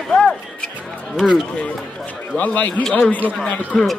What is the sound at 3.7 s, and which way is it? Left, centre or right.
Speech, centre.